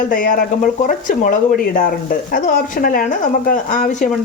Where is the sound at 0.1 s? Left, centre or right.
Left.